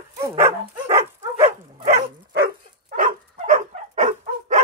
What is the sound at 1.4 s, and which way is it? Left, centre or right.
Dog, right.